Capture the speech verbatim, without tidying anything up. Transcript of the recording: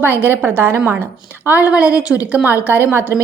ഭയങ്കര പ്രധാനമാണ്. ആൾ വളരെ ചുരുക്കം ആൾക്കാരെ മാത്രമേ.